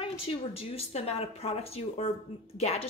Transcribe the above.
To reduce the amount of products you or gadgets.